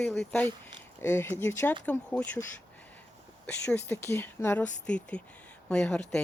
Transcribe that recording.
Та й дівчаткам хочу ж щось таке наростити. Моя гортензія.